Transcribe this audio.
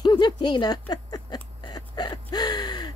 Davina.